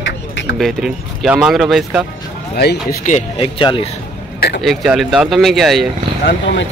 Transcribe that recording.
बेहतरीन। क्या मांग रहे हो भाई इसका? भाई इसके 140। 140। दांतों में क्या है ये? दांतों में।